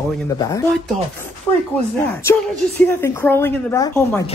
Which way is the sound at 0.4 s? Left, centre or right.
Centre.